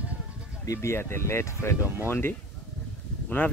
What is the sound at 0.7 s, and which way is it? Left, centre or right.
Speech, left.